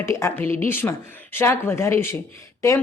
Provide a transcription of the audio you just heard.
માટે આપેલી ડીશમાં શાક વધારે છે તેમ.